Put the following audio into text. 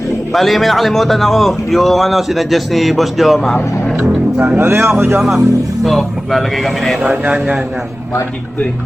Bali, may nakalimutan ako yung ano, sinuggest ni Boss Jomar. Yan. Ano yun, Kuya Jomar? So, maglalagay kami na ito. Yan, yan, yan, yan. Magic to eh.